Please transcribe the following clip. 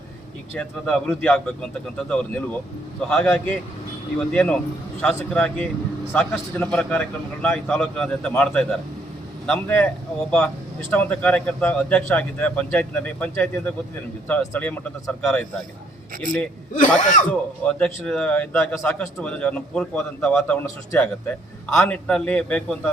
ಈ ಕ್ಷೇತ್ರದ ಅಭಿವೃದ್ಧಿ ಆಗಬೇಕು ಅಂತಕ್ಕಂಥದ್ದು ಅವ್ರ ನಿಲುವು. ಸೊ ಹಾಗಾಗಿ ಇವತ್ತೇನು ಶಾಸಕರಾಗಿ ಸಾಕಷ್ಟು ಜನಪರ ಕಾರ್ಯಕ್ರಮಗಳನ್ನ ಈ ತಾಲೂಕಿನಾದ್ಯಂತ ಮಾಡ್ತಾ ಇದ್ದಾರೆ. ನಮ್ಮದೇ ಒಬ್ಬ ನಿಷ್ಠಾವಂತ ಕಾರ್ಯಕರ್ತ ಅಧ್ಯಕ್ಷ ಆಗಿದ್ದರೆ ಪಂಚಾಯತ್ನಲ್ಲಿ, ಪಂಚಾಯತಿ ಅಂದರೆ ಗೊತ್ತಿದೆ ನಿಮಗೆ, ಸ್ಥಳೀಯ ಮಟ್ಟದ ಸರ್ಕಾರ ಇದ್ದಾಗೆ. ಇಲ್ಲಿ ಸಾಕಷ್ಟು ಅಧ್ಯಕ್ಷರು ಇದ್ದಾಗ ಸಾಕಷ್ಟು ಪೂರಕವಾದಂಥ ವಾತಾವರಣ ಸೃಷ್ಟಿಯಾಗುತ್ತೆ. ಆ ನಿಟ್ಟಿನಲ್ಲಿ ಬೇಕು ಅಂತ.